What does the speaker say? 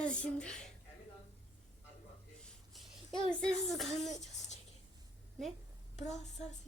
Şimdi. Ya sessiz kalın. Ne? Brawl Stars.